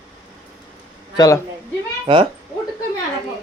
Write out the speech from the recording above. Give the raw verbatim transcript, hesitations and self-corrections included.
चला. हा. उठ, कमी आला.